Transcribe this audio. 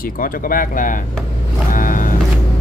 Chỉ có cho các bác là.